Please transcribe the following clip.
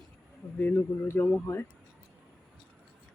রেণুগুলো জমা হয়।